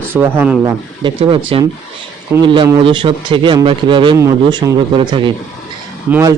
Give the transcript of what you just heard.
সুবহানাল্লাহ। দেখতে পাচ্ছেন কুমিল্লা মধু শপ থেকে আমরা কিভাবে মধু সংগ্রহ করে থাকি। মোবাইল।